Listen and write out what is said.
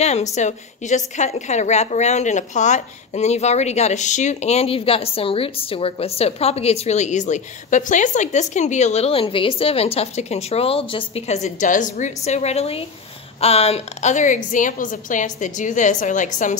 So you just cut and kind of wrap around in a pot, and then you've already got a shoot and you've got some roots to work with. So it propagates really easily. But plants like this can be a little invasive and tough to control just because it does root so readily. Other examples of plants that do this are like some